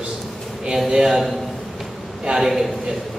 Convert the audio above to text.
And then adding and